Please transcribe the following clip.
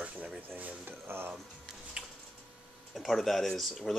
And everything, and part of that is we're